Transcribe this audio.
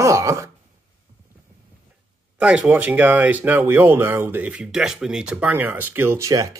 Thanks for watching, guys. Now we all know that if you desperately need to bang out a skill check,